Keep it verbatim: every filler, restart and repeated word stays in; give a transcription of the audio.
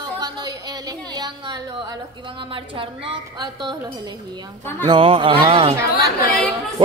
Cuando elegían a, lo, a los que iban a marchar, no a todos los elegían. No, ajá.